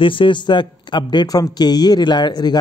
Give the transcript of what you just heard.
This is the update from KEA regarding.